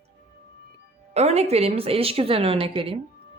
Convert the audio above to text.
Örnek vereyim. Mesela ilişki üzerine örnek vereyim.